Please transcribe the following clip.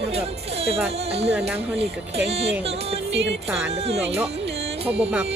แต่ว่าอันเนื้อหนังเฮานี่ก็แข็งแฮง เป็นสีน้ำตาลเนาะพี่น้องเนาะ เฮาบ่มัก